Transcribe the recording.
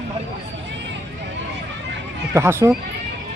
একটু হাসো।